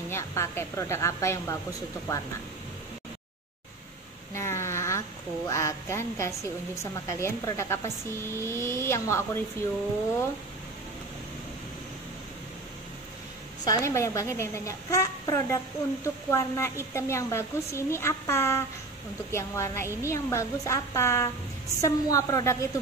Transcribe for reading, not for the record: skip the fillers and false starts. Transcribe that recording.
Pakai produk apa yang bagus untuk warna. Nah, aku akan kasih unjuk sama kalian produk apa sih yang mau aku review. Soalnya banyak banget yang tanya, "Kak, produk untuk warna hitam yang bagus ini apa? Untuk yang warna ini yang bagus apa?" Semua produk itu.